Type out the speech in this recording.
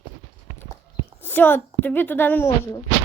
Все, тобі туди не можна.